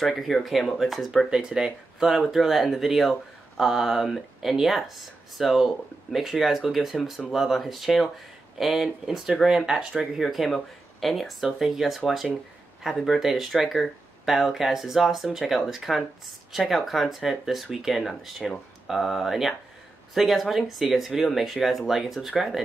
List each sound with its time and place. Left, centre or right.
0.1 s speech: centre
1.3 s speech: centre
10.1 s speech: centre